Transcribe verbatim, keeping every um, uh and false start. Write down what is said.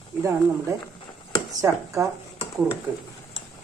ഇതാണ് നമ്മുടെ ചക്ക കുറുക്ക്.